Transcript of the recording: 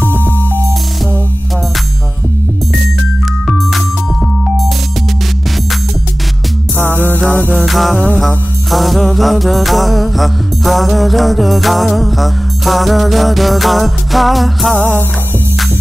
Ha ha.